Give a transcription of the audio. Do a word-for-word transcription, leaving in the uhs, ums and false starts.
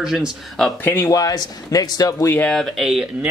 Versions of Pennywise. Next up, we have a